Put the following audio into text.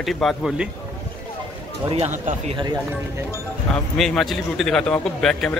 बात बोल ली। और यहाँ काफ़ी हरियाली भी है। मैं हिमाचली ब्यूटी दिखाता हूँ आपको बैक कैमरे।